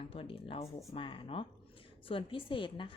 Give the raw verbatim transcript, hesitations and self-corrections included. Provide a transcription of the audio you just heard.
ตัวเด่นเราหกมาเนาะ ส่วนพิเศษนะคะ